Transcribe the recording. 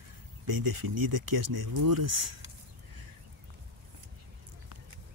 Bem definida aqui as nervuras.